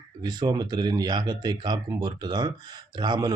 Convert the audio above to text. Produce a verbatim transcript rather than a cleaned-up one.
விஸ்வாமித்திரரின் யாகத்தை காக்கும் பொருட்டு தான் ராமன்.